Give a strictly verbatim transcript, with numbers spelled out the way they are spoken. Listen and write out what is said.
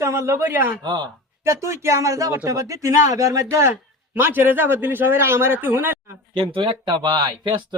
আমার লগরিয়া। হ্যাঁ। তা তুই কি আমার যাবার টাবার দিতি না বিয়ার মধ্যে? মানুষের যাবার দিলি সবাই, আমারে তুই হুনা। কিন্তু একটা ভাই ফেস তো।